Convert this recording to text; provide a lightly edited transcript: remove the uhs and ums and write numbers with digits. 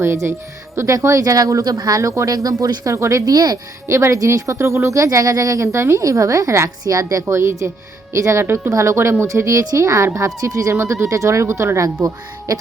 হয়ে যায়। তো দেখো এই জায়গাগুলোকে ভালো করে একদম পরিষ্কার করে দিয়ে এবারে জিনিসপত্রগুলোকে জায়গা জায়গায় কিন্তু আমি এইভাবে রাখছি। আর দেখো এই যে এই জায়গাটা একটু ভালো করে মুছে দিয়েছি। আর ভাবছি ফ্রিজের মধ্যে দুইটা জলের বোতল রাখবো। এত।